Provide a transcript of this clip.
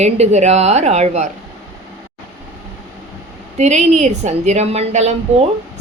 வேண்டுகிறார் ஆழ்வார். திரைநீர் சந்திர மண்டலம் போல்.